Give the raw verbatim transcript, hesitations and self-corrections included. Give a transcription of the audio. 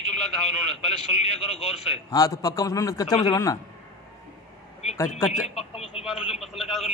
जुमला कहा उन्होंने, पहले सुन लिया करो गौर से। हाँ तो पक्का मुसलमान कच्चा मुसलमान ना, कच्चा पक्का मुसलमान जो मसला का।